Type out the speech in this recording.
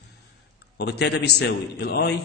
وبالتالي ده بيساوي ال I.